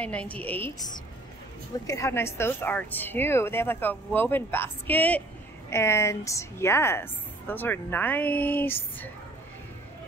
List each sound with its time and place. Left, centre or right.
0.0 s a woman's voice: centre